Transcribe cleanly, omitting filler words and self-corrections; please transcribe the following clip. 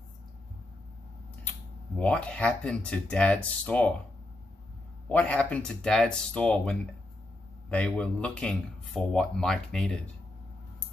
What happened to Dad's store? What happened to Dad's store when they were looking for what Mike needed?